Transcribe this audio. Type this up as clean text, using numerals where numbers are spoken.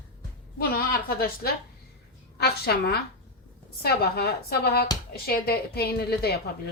Bunu arkadaşlar akşama, sabaha şeyde peynirli de yapabilirsiniz.